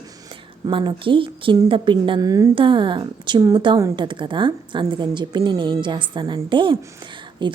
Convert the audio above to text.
మనకి కింద పిండంతా చిమ్ముతూ ఉంటుంది కదా, అందుకని చెప్పి నేను ఏం చేస్తానంటే.